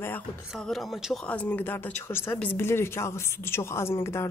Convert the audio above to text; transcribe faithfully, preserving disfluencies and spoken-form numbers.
Və yaxud sağır, amma çox az miqdarda çıxırsa, biz bilirik ki, ağız südü çox az miqdarda.